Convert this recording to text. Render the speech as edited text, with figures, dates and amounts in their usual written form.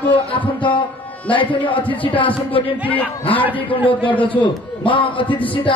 आफन्तलाई पनि अतिथिसित आसनको निम्ति हार्दिक अनुरोध गर्दछु। म अतिथिसित।